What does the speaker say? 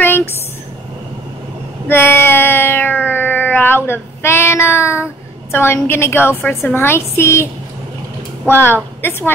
Drinks. They're out of Fanta, so I'm gonna go for some Hi-C. Wow, this one.